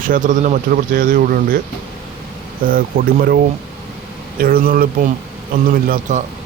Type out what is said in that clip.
ക്ഷേത്രത്തിന്റെ മറ്റൊരു പ്രത്യേകത കൂടിയുണ്ട്. കൊടിമരവും എഴുന്നള്ളിപ്പും ഒന്നുമില്ലാത്ത.